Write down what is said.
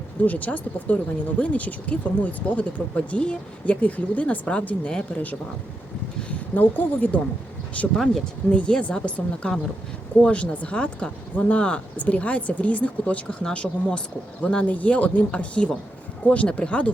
Дуже часто повторювані новини чи чутки формують спогади про події, яких люди насправді не переживали. Науково відомо, що пам'ять не є записом на камеру. Кожна згадка, вона зберігається в різних куточках нашого мозку. Вона не є одним архівом. Кожне пригадування.